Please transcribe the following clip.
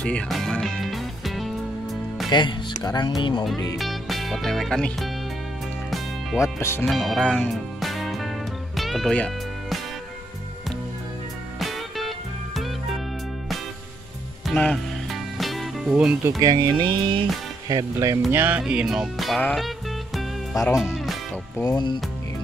Aman. Oke, sekarang nih mau di OTW kan nih buat pesanan orang Kedoya. Nah, untuk yang ini headlampnya Innova Barong ataupun